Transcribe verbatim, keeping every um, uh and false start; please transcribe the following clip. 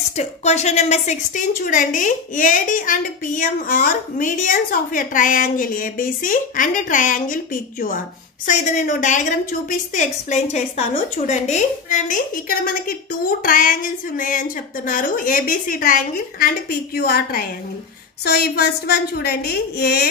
Next question number sixteen చూడండి. A D and P M are medians of a triangle A B C and triangle P Q R. So ఇది నేను diagram చూపిస్తూ explain చేస్తాను చూడండి. చూడండి ఇక్కడ మనకి టూ ట్రయాంగిల్స్ ఉన్నాయని చెప్తున్నారు, A B C triangle and P Q R triangle. So ఈ ఫస్ట్ వన్ చూడండి, ఏ.